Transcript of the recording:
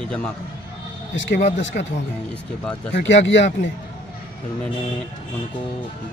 जमा कर। इसके बाद दस्तखत होंगे। इसके बाद फिर क्या किया आपने? फिर मैंने उनको।